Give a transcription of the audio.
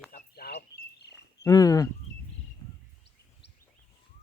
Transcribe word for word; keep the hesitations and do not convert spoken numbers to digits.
จับยาว อืม